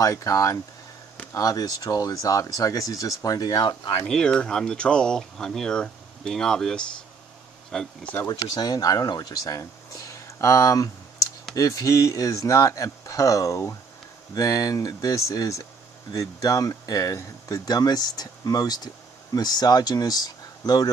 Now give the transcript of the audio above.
Icon. Obvious troll is obvious. So I guess he's just pointing out, I'm here, I'm the troll, I'm here, being obvious. Is that what you're saying? I don't know what you're saying. If he is not a Poe, then this is the dumbest, most misogynist load.